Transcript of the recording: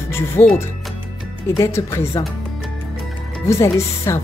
Du vôtre et d'être présent. Vous allez savoir.